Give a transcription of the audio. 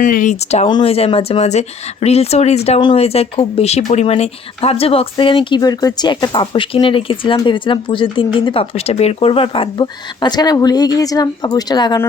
Reach down হয়ে যায় মাঝে মাঝে, রিলসও রিচ ডাউন হয়ে যায় খুব বেশি পরিমাণে। ভাবছো বক্স থেকে আমি কী বের করছি? একটা পাপোশ কিনে রেখেছিলাম, ভেবেছিলাম পুজোর দিন কিন্তু পাপোশটা বের করবো আর পাতবো। মাঝখানে ভুলেই গিয়েছিলাম পাপোশটা লাগানোর।